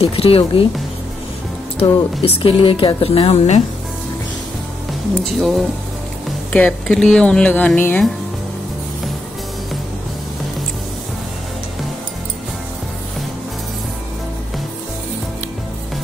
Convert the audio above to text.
दिख रही होगी। तो इसके लिए क्या करना है, हमने जो कैप के लिए ऊन लगानी है।